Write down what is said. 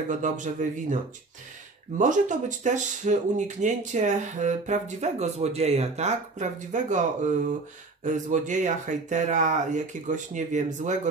Tego dobrze wywinąć. Może to być też uniknięcie prawdziwego złodzieja, tak? Prawdziwego złodzieja, hejtera, jakiegoś, nie wiem, złego.